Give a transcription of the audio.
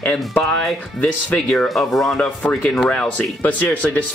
and buy this figure of Ronda freaking Rousey. But seriously, this